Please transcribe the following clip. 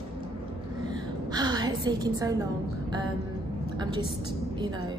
It's taking so long. I'm just, you know,